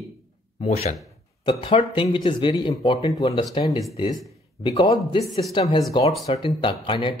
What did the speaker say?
motion. The third thing which is very important to understand is this: because this system has got certain kinetic